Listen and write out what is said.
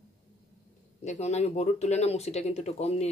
দেখুন আমি বড়ুর তুলনায় মুসিটা কিন্তু একটু কম নিয়ে।